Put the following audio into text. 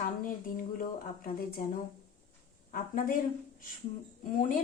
সামনের দিনগুলো আপনাদের যেন আপনাদের মনের।